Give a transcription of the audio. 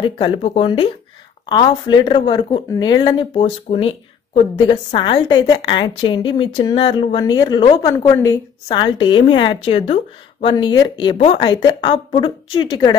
కలుపుకోండి. Half litre వరకు నీళ్ళని పోసుకుని కొద్దిగా సాల్ట్ అయితే యాడ్ చేయండి. మీ చిన్నారులు 1 ఇయర్ లోపు అనుకోండి, సాల్ట్ ఏమీ యాడ్ చేయొద్దు. 1 ఇయర్ ఎబో అయితే అప్పుడు చిటికెడు.